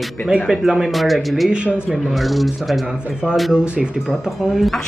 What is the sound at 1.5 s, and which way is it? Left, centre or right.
Speech, centre.